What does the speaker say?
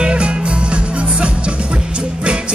You're such a pretty, pretty.